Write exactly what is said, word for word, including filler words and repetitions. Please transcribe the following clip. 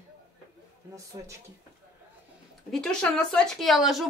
Носочки. Витюша, носочки я ложу.